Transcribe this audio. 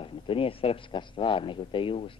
To nije srpska stvar, nego to je.